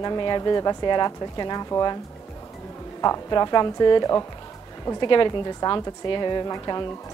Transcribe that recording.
Mer biobaserat för att kunna få en bra framtid och så tycker jag det är väldigt intressant att se hur man kan